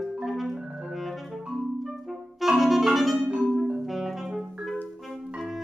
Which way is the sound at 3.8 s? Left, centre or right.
Centre.